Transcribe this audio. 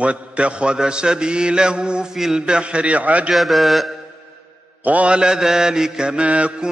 وَاتَّخَذَ سَبِيلَهُ فِي الْبَحْرِ عَجَبًا. قَالَ ذَٰلِكَ مَا.